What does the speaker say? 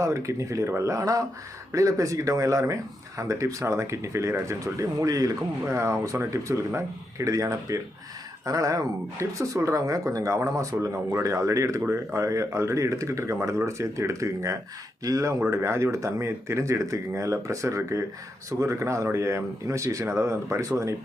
அவர் kidney failure வரல. ஆனால் வெளியில் பேசிக்கிட்டவங்க எல்லாருமே அந்த டிப்ஸ்னால தான் கிட்னி ஃபெயிலியர் ஆச்சுன்னு சொல்லிட்டு மூலிகைகளுக்கும் அவங்க சொன்ன டிப்ஸுகளுக்கும் தான் கெடுதியான பேர். அதனால் டிப்ஸு சொல்கிறவங்க கொஞ்சம் கவனமாக சொல்லுங்கள். உங்களுடைய ஆல்ரெடி எடுத்துக்கிட்டு இருக்க மருந்துகளோட சேர்த்து எடுத்துக்கோங்க. இல்லை உங்களுடைய வியாதியோட தன்மையை தெரிஞ்சு எடுத்துக்கோங்க. இல்லை ப்ரெஷர் இருக்குது, சுகர் இருக்குன்னா அதனுடைய இன்வெஸ்டிகேஷன், அதாவது அந்த பரிசோதனை.